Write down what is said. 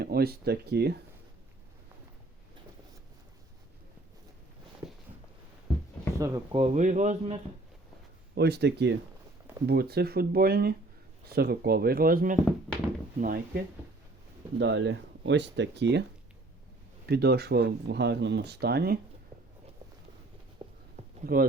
Ось такі. 40-й розмір. Ось такі буци футбольні. 40-й розмір. Nike. Далі ось такі. Підошва в гарному стані.